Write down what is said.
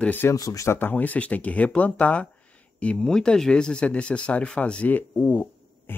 Apodrecendo, o substrato está ruim, vocês têm que replantar. E muitas vezes é necessário fazer o